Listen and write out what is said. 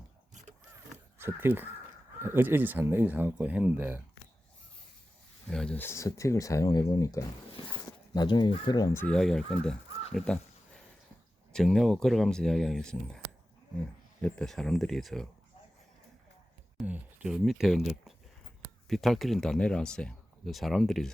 스틱 어제 샀네. 어제 사갖고 했는데 내가 저 스틱을 사용해 보니까 나중에 걸어가면서 이야기할 건데 일단 정리하고 걸어가면서 이야기하겠습니다. 예, 옆에 사람들이 있어요. 예, 저 밑에 이제 비탈길은 다 내려왔어요. 그 사람들이.